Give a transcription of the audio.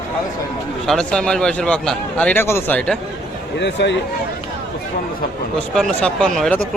6.5 মাস বয়সের বকনা। আর এটা কত চাই? এটা? এটা চাই 55 56। 55 56। এটা তো।